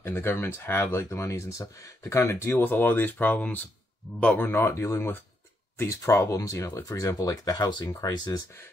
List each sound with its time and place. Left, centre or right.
0.0 s speech: left
4.4 s speech: left